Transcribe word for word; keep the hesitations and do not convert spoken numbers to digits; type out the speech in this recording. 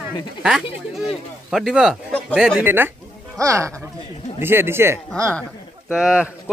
হা, ভোট দিব দে, দিবে না? দিছে দিছে। তো।